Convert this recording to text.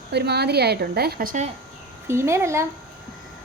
ഒരുമാതിരി ആയിട്ടുണ്ട്. പക്ഷേ ഫീമെയിലെല്ലാം.